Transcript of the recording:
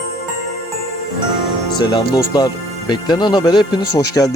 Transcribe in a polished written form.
Selam dostlar. Beklenen habere hepiniz hoş geldiniz.